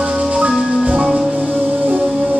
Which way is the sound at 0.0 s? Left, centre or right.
Right.